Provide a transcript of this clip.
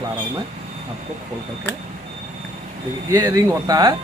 ला रहा हूँ मैं आपको खोल करके। देखिए ये रिंग होता है।